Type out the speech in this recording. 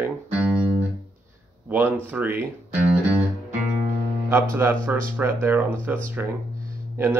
1, 3, up to that first fret there on the fifth string, and